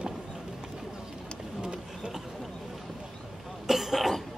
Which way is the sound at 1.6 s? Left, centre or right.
Right.